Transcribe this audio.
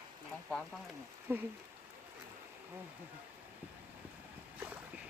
ของปลอมทั้งนั้น